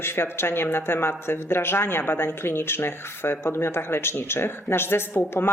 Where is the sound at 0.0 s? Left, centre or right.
Left.